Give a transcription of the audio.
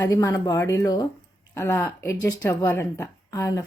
అది మన బాడీలో అలా అడ్జస్ట్ అవ్వాలంట. ఆ.